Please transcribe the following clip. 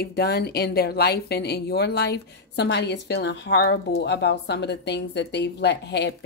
Done in their life and in your life. Somebody is feeling horrible about some of the things that they've let happen.